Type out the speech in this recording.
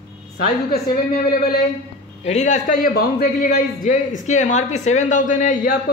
Size UK 7 में available है। Adidas का ये बाउंस देख लीजिए गाइस, ये इसकी MRP 7000 है, ये आपको।